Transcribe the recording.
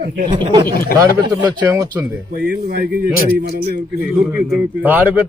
తాడిపత్రిలో వచ్చి ఏమొస్తుంది? తాడిపత్రి.